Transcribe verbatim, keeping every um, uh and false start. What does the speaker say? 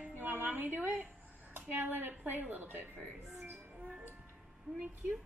You want mommy to do it? Yeah, let it play a little bit first. Isn't it cute?